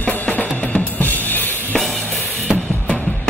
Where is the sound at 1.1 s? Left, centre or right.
Left.